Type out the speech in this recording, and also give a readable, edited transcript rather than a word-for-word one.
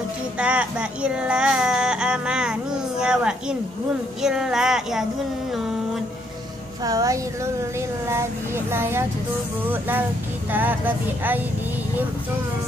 Kitaba illa amaniya wa in hum illa yadunnun. Fawailul lilladzina yaktubunal kitaba bi aydihim.